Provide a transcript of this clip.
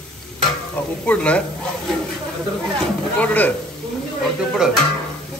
ഉപ്പിടണേ, ഉപ്പിട്, കുറച്ച് ഉപ്പിട്.